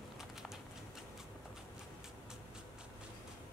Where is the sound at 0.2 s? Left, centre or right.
Centre.